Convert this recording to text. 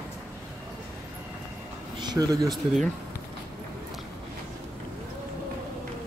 Şöyle göstereyim.